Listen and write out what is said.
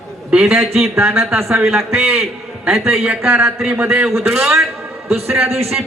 देण्याची दानत असावी लागते, नाहीतर एका रात्रीमध्ये उधळून दुसऱ्या दिवशी.